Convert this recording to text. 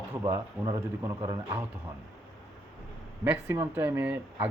অথবা ওনারা যদি কোনো কারণে আহত হন, ম্যাক্সিমাম টাইমে।